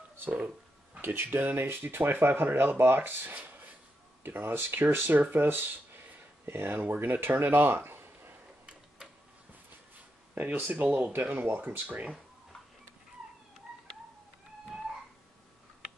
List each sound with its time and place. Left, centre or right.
1.0 s speech: right
10.3 s speech: right
11.8 s speech: right